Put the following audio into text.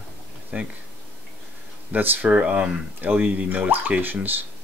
I think. That's for LED notifications.